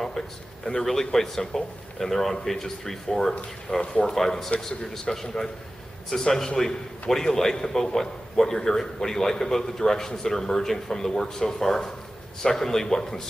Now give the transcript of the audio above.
Topics, and they're really quite simple, and they're on pages 3, 4, 4, 5, and 6 of your discussion guide. It's essentially, what do you like about what you're hearing? What do you like about the directions that are emerging from the work so far? Secondly, what concerns